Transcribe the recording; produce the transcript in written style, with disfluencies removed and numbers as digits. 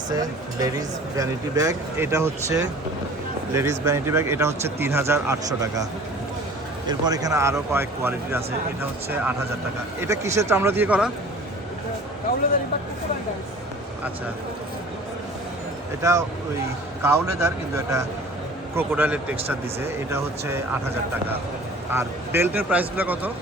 Ladies vanity bag, এটা হচ্ছে ladies vanity bag, এটা হচ্ছে 3800 টাকা। এরপর এখানে আরও কয়েক কোয়ালিটির আছে, এটা হচ্ছে 8000 টাকা। এটা কিসের চামড়া দিয়ে করা? আচ্ছা, এটা ওই কাউ লেদার, কিন্তু এটা ক্রোকোডাইলের টেক্সচার দিছে। এটা হচ্ছে 8000 টাকা। আর বেল্টের প্রাইসগুলো কত?